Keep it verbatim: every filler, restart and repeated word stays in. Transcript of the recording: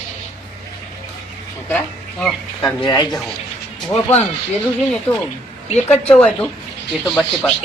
છોકરા, હા. તાર મેં આવી જાઉં. હવે પણ પેલું છે ને તો એક જ છે હોય તો. એ તો બસ.